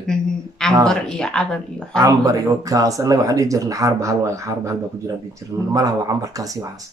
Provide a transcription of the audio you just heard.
Cambar iyo cadar iyo waxyaabo. Cambar iyo kaas. Annaga waxaan dhihi jirnay xaar bahal waayo, xaar bahal baa ku jiraan dhihi jirnay, malaha waa cambarkaas iyo waxaas.